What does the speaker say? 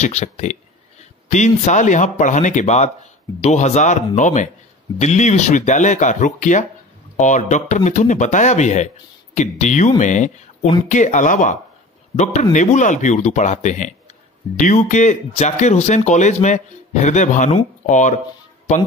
शिक्षक थे। 3 साल यहां पढ़ाने के बाद 2009 में दिल्ली विश्वविद्यालय का रुख किया और डॉक्टर मिथुन ने बताया भी है कि डीयू में उनके अलावा डॉक्टर नेबूलाल भी उर्दू पढ़ाते हैं। डीयू के जाकिर हुसैन कॉलेज में हृदय भानु और।